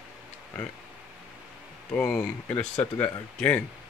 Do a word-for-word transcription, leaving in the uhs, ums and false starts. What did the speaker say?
All right. Boom. Intercepted that again.